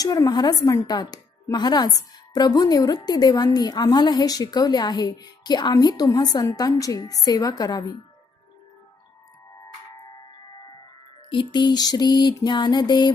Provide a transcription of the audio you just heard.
महाराज म्हणतात, महाराज, प्रभू निवृत्ती देवांनी आम्हाला हे शिकवले आहे की आम्ही तुम्हा संतांची सेवा करावी. इति श्री ज्ञानदेव.